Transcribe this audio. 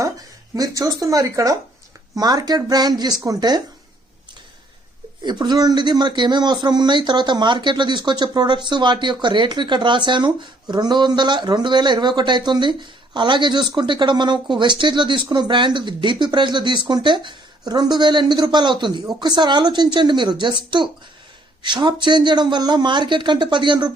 మీరు చూస్తున్నారు ఇక్కడ మార్కెట్ బ్రాండ్ తీసుకుంటే ఇప్పుడు చూడండి, ఇది మనకి ఏమేమి అవసరం ఉన్నాయి, తర్వాత మార్కెట్లో తీసుకొచ్చే ప్రోడక్ట్స్ వాటి యొక్క రేట్లు ఇక్కడ రాశాను. 2021 అవుతుంది. అలాగే చూసుకుంటే ఇక్కడ మనకు వెస్టీజ్లో తీసుకున్న బ్రాండ్ డిపి ప్రైస్లో తీసుకుంటే 2008 రూపాయలు అవుతుంది. ఒక్కసారి ఆలోచించండి మీరు, just shop change చేయడం వల్ల మార్కెట్ కంటే 15 రూపాయలు.